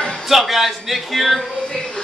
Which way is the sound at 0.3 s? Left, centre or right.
Centre.